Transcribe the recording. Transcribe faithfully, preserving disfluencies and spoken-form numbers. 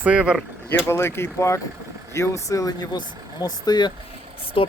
Сивер, є великий бак, є усилені мости. сто.